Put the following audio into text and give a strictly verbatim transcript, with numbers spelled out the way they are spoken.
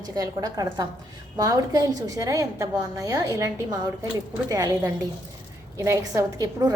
కజ్జికాయలు కూడా కడతాం. మామిడికాయలు చూసారా ఎంత బాగున్నాయో? ఇలాంటి మామిడికాయలు ఎప్పుడూ తేలేదండి. వినాయక చవితికి ఎప్పుడు.